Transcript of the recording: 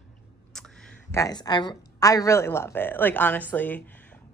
Guys, I really love it. Like, honestly,